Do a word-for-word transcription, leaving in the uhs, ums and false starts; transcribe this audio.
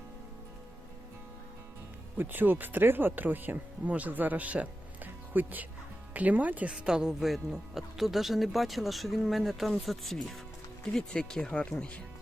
Оцю обстригла трохи, може, зараз ще хоч кліматіс стало видно, а то навіть не бачила, що він в мене там зацвів. Дивіться, який гарний.